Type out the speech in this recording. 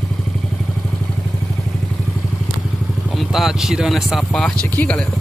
Vamos tá tirando essa parte aqui, galera.